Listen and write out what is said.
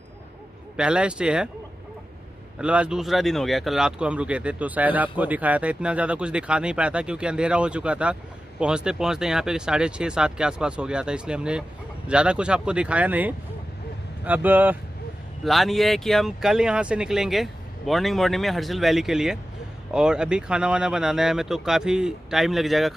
पहला स्टे है, मतलब आज दूसरा दिन हो गया। कल रात को हम रुके थे तो शायद आपको दिखाया था, इतना ज़्यादा कुछ दिखा नहीं पाया था क्योंकि अंधेरा हो चुका था। पहुंचते पहुंचते यहाँ पे 6:30-7 के आसपास हो गया था, इसलिए हमने ज़्यादा कुछ आपको दिखाया नहीं। अब प्लान ये है कि हम कल यहाँ से निकलेंगे मॉर्निंग मॉर्निंग में हर्षिल वैली के लिए, और अभी खाना वाना बनाना है हमें, तो काफ़ी टाइम लग जाएगा।